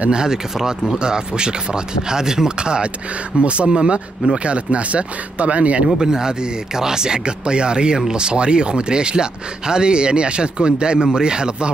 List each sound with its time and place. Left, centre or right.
0.1 s speech: right
0.6 s speech: centre
0.9 s speech: right
2.5 s speech: right
3.3 s speech: right
3.6 s speech: right
4.4 s speech: right
5.9 s speech: right